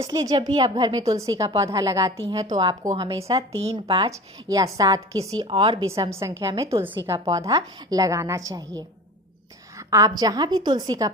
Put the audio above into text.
इसलिए जब भी आप घर में तुलसी का पौधा लगाती हैं तो आपको हमेशा 3, 5 या 7 किसी और विषम संख्या में तुलसी का पौधा लगाना चाहिए। आप जहाँ भी तुलसी का